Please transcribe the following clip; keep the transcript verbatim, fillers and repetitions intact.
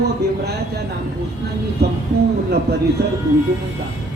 व भीमरायाच्या नामघोषणांनी संपूर्ण परिसर दुमदुमून जातो.